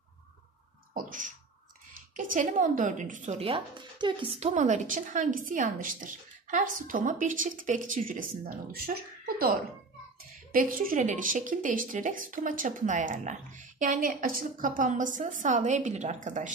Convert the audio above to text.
Olur. Geçelim 14. soruya. Diyor ki stomalar için hangisi yanlıştır? Her stoma bir çift bekçi hücresinden oluşur. Bu doğru. Bekçi hücreleri şekil değiştirerek stoma çapını ayarlar. Yani açılıp kapanmasını sağlayabilir arkadaşlar.